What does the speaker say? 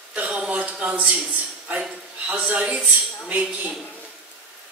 Տղամարդկանցից այդ 1000-ից մեկին։